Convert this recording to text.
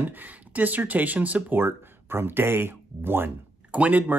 Dissertation support from day one. Gwynedd.